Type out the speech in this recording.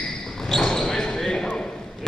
Nice big.